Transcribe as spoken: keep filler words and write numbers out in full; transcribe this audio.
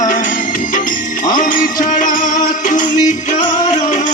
আমি ছাড়া তুমি কারো।